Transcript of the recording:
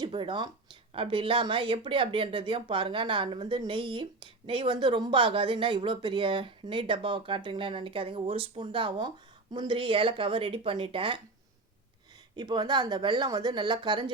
போயிடும். அப்படி இல்லாமல் எப்படி அப்படின்றதையும் பாருங்கள். நான் வந்து நெய் வந்து ரொம்ப ஆகாது. என்ன இவ்வளோ பெரிய நெய் டப்பாவை காட்டுறீங்களான்னு நினைக்காதீங்க. ஒரு ஸ்பூன் தான் ஆகும். முந்திரி ஏலக்காவை ரெடி பண்ணிட்டேன். இப்போ வந்து அந்த வெல்லம் வந்து நல்லா கரைஞ்சி.